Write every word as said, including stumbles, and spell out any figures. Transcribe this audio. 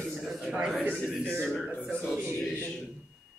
Of Tri-City C E R T Association.